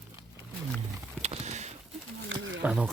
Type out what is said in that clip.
А ну.